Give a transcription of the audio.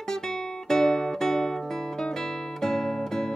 (no speech)